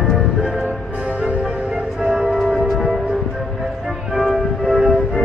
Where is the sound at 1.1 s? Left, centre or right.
Right.